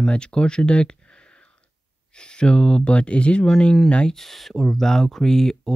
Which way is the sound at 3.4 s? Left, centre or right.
Centre.